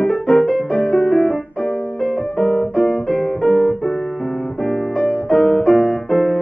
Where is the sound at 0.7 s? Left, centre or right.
Centre.